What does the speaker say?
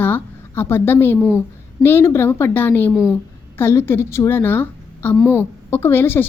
అబద్ధమేమో, నేను భ్రమపడ్డానేమో. కళ్ళు తెరిచి చూడనా? అమ్మో, ఒకవేళ.